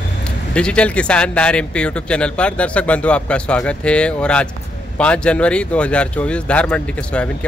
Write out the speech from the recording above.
Digital किसान धार MP YouTube channel पर दर्शक बंधु आपका स्वागत है। और आज 5 जनवरी 2024 धार मंडी के सोयाबीन के।